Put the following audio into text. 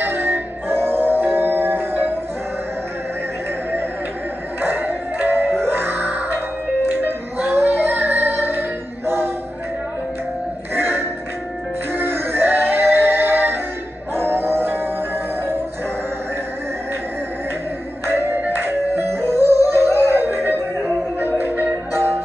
On time.